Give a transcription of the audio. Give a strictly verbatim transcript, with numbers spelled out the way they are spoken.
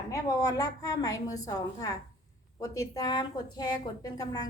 แม่บวรรักผ้าไหมมือสองค่ะ กดติดตามกดแชร์กดเป็นกำลัง